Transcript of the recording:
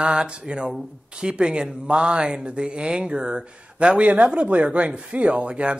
Not, keeping in mind the anger that we inevitably are going to feel against.